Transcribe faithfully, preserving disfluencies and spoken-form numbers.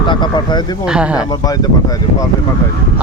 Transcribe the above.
টাকা পাঠায় দিব, হ্যাঁ, হ্যাঁ। আমার বাড়িতে পাঠায় দেবো, ফার্মে পাঠায় দেবো।